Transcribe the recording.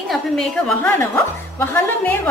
අපි මේක වහනවා. වහලා මේ